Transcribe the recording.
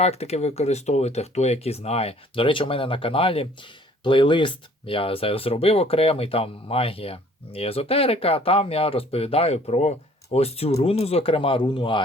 Практики використовуйте, хто які знає. До речі, у мене на каналі плейлист я зробив окремий, там магія і езотерика, там я розповідаю про ось цю руну, зокрема, руну.